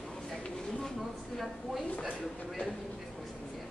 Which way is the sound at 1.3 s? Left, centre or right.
Centre.